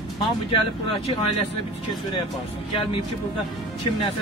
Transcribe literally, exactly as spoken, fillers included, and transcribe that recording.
Hamı gəlib bura ki, ailəsinə bir tikə çörək aparsın. Gəlməyib ki, burada kimləsə.